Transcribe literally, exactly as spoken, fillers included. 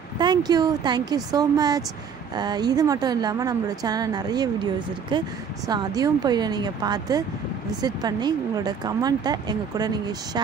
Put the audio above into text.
Thank you, thank you so much. இது மட்டும் இல்லாமல் நம்மளோட சேனலில் நிறைய வீடியோஸ் இருக்குது. ஸோ அதையும் போய்ட்டு நீங்கள் பார்த்து விசிட் பண்ணி உங்களோட கமெண்ட்டை எங்கள் கூட நீங்கள் ஷேர்.